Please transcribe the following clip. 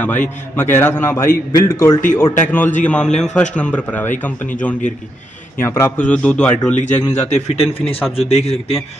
भाई मैं कह रहा था ना भाई, बिल्ड क्वालिटी और टेक्नोलॉजी के मामले में फर्स्ट नंबर पर है भाई कंपनी जॉन डियर की। यहाँ पर आपको जो दो दो हाइड्रोलिक जैक मिल जाते हैं, fit and finish आप जो देख सकते हैं।